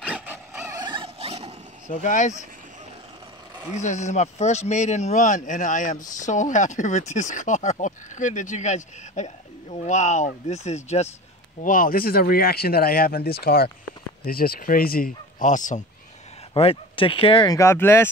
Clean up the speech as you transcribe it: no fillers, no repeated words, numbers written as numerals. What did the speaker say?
So guys, this is my first maiden run, and I am so happy with this car. Oh goodness, you guys. Wow, this is just, wow. This is a reaction that I have on this car. It's just crazy awesome. All right, take care and God bless.